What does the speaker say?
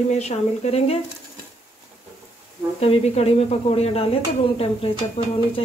में शामिल करेंगे। कभी भी कढ़ी में पकौड़ियाँ डालें तो रूम टेम्परेचर पर होनी चाहिए।